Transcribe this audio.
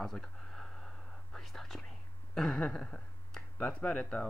I was like, please touch me. That's about it though.